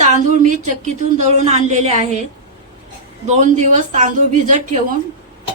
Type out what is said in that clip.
तांदूळ मी चक्कीतून दळून आणलेले आहे. 2 दिवस तांदूळ भिजत ठेवून.